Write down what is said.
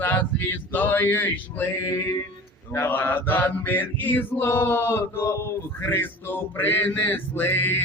За звіздою йшли, ладан, мир і злото Христу принесли.